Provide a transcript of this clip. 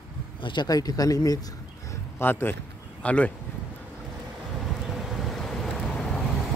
अशा काही ठिकाणी मीच पाहतोय, आलो आहे.